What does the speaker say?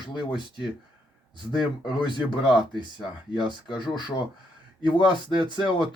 Можливості з ним розібратися. Я скажу, що і власне це от.